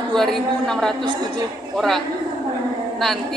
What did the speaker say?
2.607 orang. Nanti